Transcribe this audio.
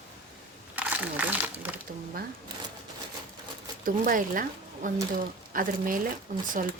ನೋಡಿ, ಇದ್ರ ತುಂಬ ತುಂಬ ಇಲ್ಲ, ಒಂದು ಅದ್ರ ಮೇಲೆ ಒಂದು ಸ್ವಲ್ಪ.